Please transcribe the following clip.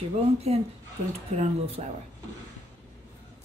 Your rolling pin, I'm going to put on a little flour.